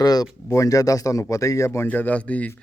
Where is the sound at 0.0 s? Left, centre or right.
Left.